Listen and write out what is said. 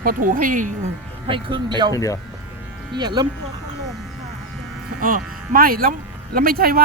พอถูให้ครึ่งเดียว ครึ่งเดียว เฮียแล้ว เออไม่แล้วไม่ใช่ว่า